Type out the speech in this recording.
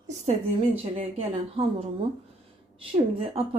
İstediğim inceliğe gelen hamurumu şimdi.